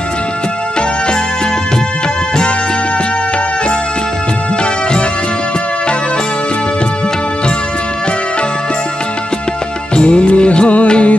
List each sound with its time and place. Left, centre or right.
9.9 s music: left